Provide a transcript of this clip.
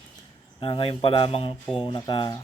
Na ngayon pa lamang po naka.